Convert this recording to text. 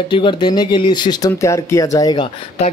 Certificate देने के लिए सिस्टम तैयार किया जाएगा। ताकि।